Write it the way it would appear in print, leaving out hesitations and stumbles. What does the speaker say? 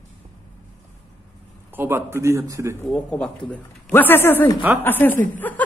কবাতটো দি ভাবছি দে। অ, কবাতটো দে। আছে, আছে, আছে। হা? আছে, আছে।